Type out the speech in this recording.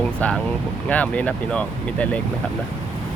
รงสร้างงามเลยนะพี่น้องมีแต่เหล็กนะครับนะ